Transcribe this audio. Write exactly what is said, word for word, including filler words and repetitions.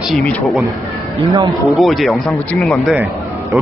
이미 저건 인원 보고 이제 영상도 찍는 건데.